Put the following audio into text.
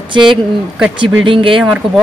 बच्चे कच्ची बिल्डिंग है, हमारे को बहुत।